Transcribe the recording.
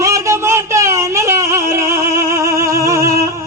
మార్గమంట అన్నలారా.